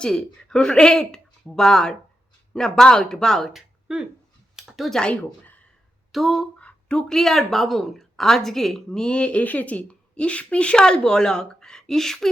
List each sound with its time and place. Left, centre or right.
0.0 s speech: centre
6.6 s speech: centre